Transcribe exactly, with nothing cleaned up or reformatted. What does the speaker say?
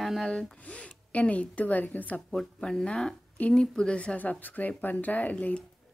Channel. என்னை இது வரைக்கும் சப்போர்ட் பண்ண, இனி புதுசாக சப்ஸ்கிரைப் பண்ணுற இல்லை.